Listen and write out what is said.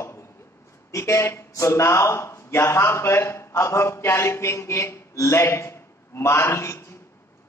ठीक है। सो now यहां पर अब हम क्या लिखेंगे, लेट, मान लीजिए।